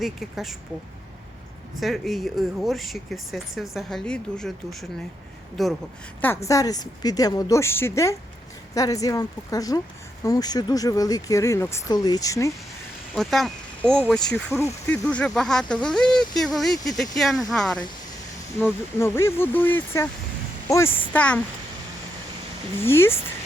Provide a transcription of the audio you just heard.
Велике кашпо. Це і горщики, все це взагалі дуже-дуже недорого. Так, зараз підемо, дощ іде. Зараз я вам покажу, тому що дуже великий ринок столичний. Отам овочі, фрукти дуже багато, великі-великі такі ангари. Новий будується. Ось там в'їзд.